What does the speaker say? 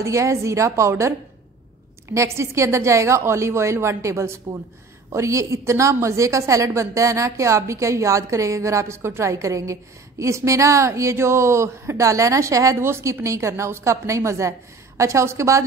दिया है ज़ीरा पाउडर। नेक्स्ट इसके अंदर जाएगा olive oil 1 tablespoon. और ये इतना मज़े का सैलड बनता है ना कि आप भी क्या याद करेंगे अगर आप इसको ट्राई करेंगे। इसमें ना ये जो डाला है ना शहद, वो स्किप नहीं करना, उसका अपना ही मज़ा है। अच्छा, उसके बाद।